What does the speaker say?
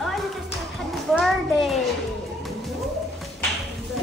Olha, tá escrito Happy Birthday.